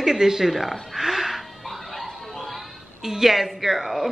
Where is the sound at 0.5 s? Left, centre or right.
Centre.